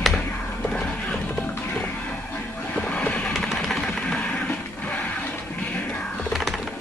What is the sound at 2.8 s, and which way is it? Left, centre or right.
Vehicle, left.